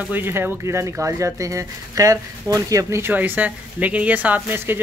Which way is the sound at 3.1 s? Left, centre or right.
Right.